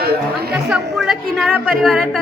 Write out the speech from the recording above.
आमच्या संपूर्ण किनारा परिवारातर्फे.